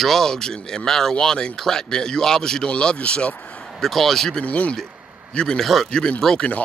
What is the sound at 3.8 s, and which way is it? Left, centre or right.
Speech, centre.